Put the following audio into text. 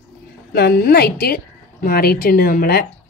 നന്നായിട്ട് മാറിയിട്ടുണ്ട് നമ്മളെ.